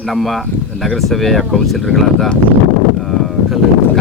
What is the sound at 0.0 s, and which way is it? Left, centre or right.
Speech, centre.